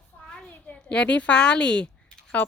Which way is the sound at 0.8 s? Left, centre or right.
Centre.